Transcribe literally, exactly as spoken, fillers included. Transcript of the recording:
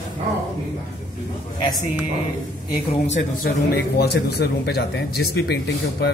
ऐसे ही एक रूम से दूसरे रूम, एक वॉल से दूसरे रूम पे जाते हैं। जिस भी पेंटिंग के ऊपर।